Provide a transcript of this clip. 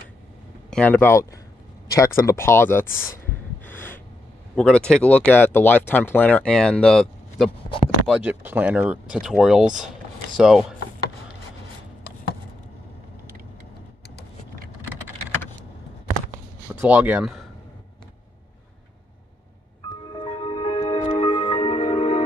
And about checks and deposits. We're going to take a look at the Lifetime Planner and the budget planner tutorials. So let's log in.